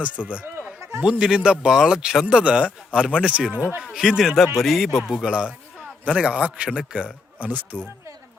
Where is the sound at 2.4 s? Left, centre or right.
Right.